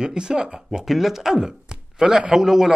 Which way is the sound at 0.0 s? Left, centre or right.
Right.